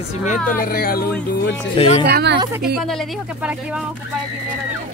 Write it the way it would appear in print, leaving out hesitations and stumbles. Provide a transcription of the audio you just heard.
Cimiento le regaló un dulce. Sí. Otra cosa que cuando le dijo que para qué iban a ocupar el dinero, dijo.